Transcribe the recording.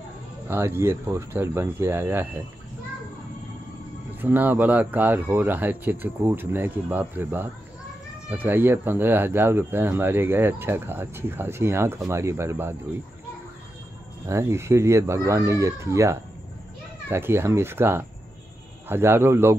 आज ये पोस्टर बन के आया है। इतना बड़ा कार्य हो रहा है चित्रकूट में कि बाप रे बाप। बताइए, 15,000 रुपये हमारे गए, अच्छी खासी आँख हमारी बर्बाद हुई। इसीलिए भगवान ने ये किया ताकि हम इसका हज़ारों लोग।